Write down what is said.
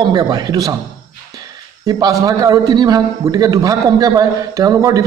কমকৈ পায় সেইটো চাম। ই 5 ভাগ আৰু 3 ভাগ, গতিকে দুভাগ কমকৈ পায়। তেওঁলোকৰ।